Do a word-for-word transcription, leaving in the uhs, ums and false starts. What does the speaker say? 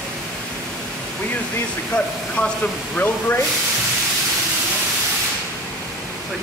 We use these to cut custom grill grates. So